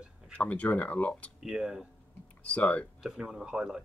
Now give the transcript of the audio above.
Actually. I'm enjoying it a lot. Yeah. So definitely one of the highlights.